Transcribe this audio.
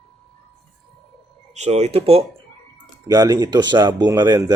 So ito po, galing ito sa bunga rin.